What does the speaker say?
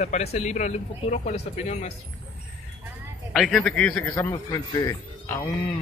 ¿Aparece el libro en un futuro? ¿Cuál es tu opinión, maestro? Hay gente que dice que estamos frente a un